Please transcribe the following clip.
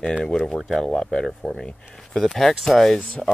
And it would have worked out a lot better for me. For the pack size,